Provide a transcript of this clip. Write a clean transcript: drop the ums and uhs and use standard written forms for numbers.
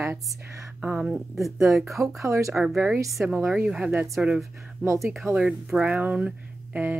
The coat colors are very similar. You have that sort of multicolored brown and